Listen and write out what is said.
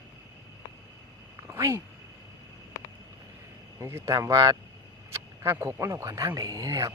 โอ้ย นี่คือตามว่า ข้างคกมันเอาขันทางไหนนี่ครับ